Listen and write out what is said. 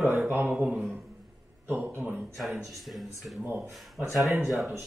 は横浜ゴムとともにチャレンジしてるんですけども、チャレンジャーとし